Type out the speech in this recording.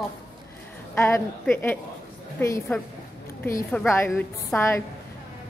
Belvoir Road. So.